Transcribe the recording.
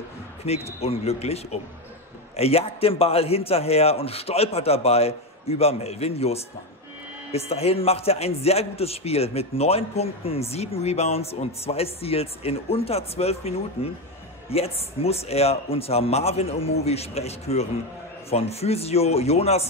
Knickt unglücklich um. Er jagt den Ball hinterher und stolpert dabei über Melvin Jostmann. Bis dahin macht er ein sehr gutes Spiel mit 9 Punkten, 7 Rebounds und 2 Steals in unter 12 Minuten. Jetzt muss er unter Marvin Omovi Sprechchören von Physio Jonas